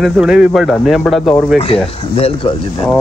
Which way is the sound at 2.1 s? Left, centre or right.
Left.